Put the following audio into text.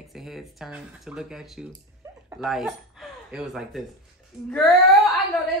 And heads turned to look at you. Like, it was like this. Girl, I know they.